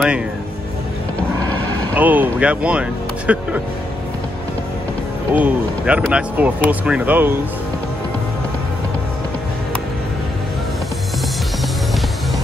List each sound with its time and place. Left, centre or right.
2.0 s speech: centre
5.3 s speech: centre